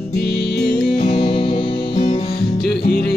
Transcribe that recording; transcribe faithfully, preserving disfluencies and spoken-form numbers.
Biye. To.